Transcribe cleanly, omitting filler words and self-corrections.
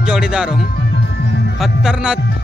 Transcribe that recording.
जोडीदार हूँ। खतरनाक।